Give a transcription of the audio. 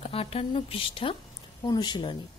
58 পৃষ্ঠা অনুশীলনী।